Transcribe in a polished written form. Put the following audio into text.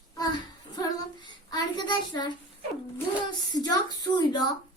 Ah, pardon. Arkadaşlar, bunu sıcak suyla.